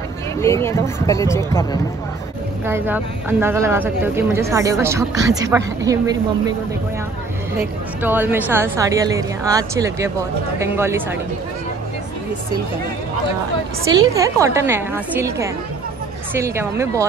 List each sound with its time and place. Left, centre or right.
0.4 s speech: centre
2.6 s speech: centre
7.5 s speech: centre
13.9 s speech: centre